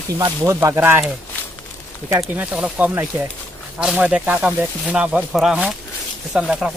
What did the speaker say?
कीमत बहुत बगरा है, एकर कीमत অলপ कम नहीं है। और मैं देख का काम देख गुना भर भरा हूँ। किसान।